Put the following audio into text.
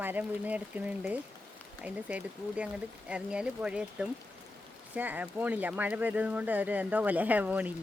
മരം വീണ് കിടക്കുന്നുണ്ട്. അതിന്റെ സൈഡിൽ കൂടി അങ്ങോട്ട് ഇറങ്ങിയാൽ പുഴയെത്തും. പക്ഷെ പോണില്ല, മഴ പെയ്തത് കൊണ്ട് അവർ എന്തോ പോലെ പോണില്ല.